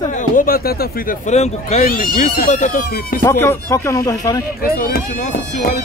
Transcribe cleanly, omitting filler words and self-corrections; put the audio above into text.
É o batata frita, frango, carne, linguiça e batata frita. Qual que é o nome do restaurante? Restaurante Nossa Senhora.